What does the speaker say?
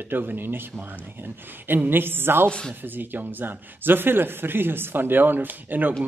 Daut doo wie nu nich mea, nich? Un nich selfst eene Vesieekjunk sennen. Soo väle Frues vondoag un uk